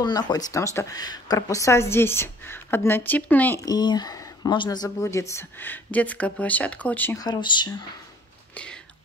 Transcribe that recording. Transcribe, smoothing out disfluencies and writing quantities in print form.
Он находится, потому что корпуса здесь однотипные и можно заблудиться. Детская площадка очень хорошая.